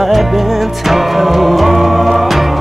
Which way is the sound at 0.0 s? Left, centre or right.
Centre.